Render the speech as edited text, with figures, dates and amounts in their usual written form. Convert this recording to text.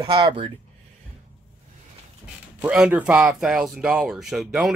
Hybrid for under $5,000. So don't